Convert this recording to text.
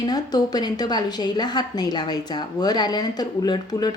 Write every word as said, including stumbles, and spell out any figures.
ना तोपर्यंत बालुशाहीला हात नाही लावायचा. वर आल्यानंतर उलट पुलट.